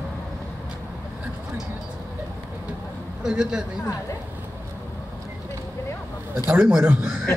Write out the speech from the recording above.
Plugg ut ledningen. Dette blir moro.